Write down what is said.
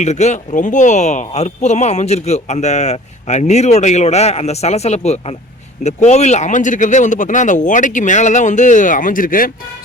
இருக்கு. ரொம்ப அற்புதமாக அமைஞ்சிருக்கு. அந்த நீரோடைகளோட அந்த சலசலப்பு, இந்த கோவில் அமைஞ்சிருக்கிறதே வந்து பார்த்தோன்னா அந்த ஓடைக்கு மேலே தான் வந்து அமைஞ்சிருக்கு.